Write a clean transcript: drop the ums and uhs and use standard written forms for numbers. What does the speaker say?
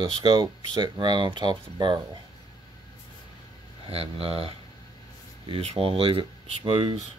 The scope sitting right on top of the barrel. And you just want to leave it smooth.